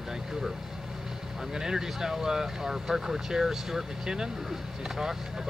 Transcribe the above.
Vancouver. I'm going to introduce now our Park Board Chair, Stuart McKinnon, to talk about.